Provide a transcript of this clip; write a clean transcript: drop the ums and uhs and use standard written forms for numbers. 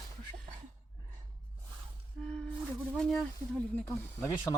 Прошу. Регулювання підголівника. Навіщо